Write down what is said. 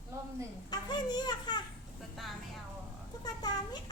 ร่มหนึ่ง เอาแค่นี้แหละค่ะ ตุ๊กตาไม่เอาเหรอ ตุ๊กตาไม่